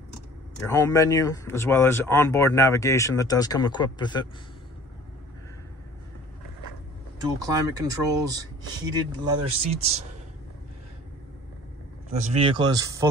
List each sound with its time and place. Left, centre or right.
0.7 s speech: centre
7.2 s speech: centre
12.1 s speech: centre